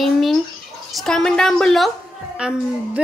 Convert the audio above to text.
Gaming. Just comment down below. I'm